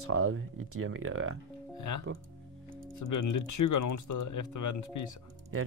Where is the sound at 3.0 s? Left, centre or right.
Left.